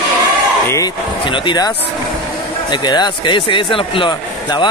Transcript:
Y si no tirás, te quedás. ¿Qué dice? ¿Qué dice la